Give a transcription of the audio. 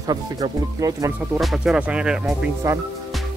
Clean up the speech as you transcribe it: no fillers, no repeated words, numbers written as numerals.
130 kilo cuman satu rep aja rasanya kayak mau pingsan.